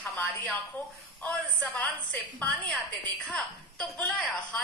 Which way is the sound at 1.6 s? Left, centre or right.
Centre.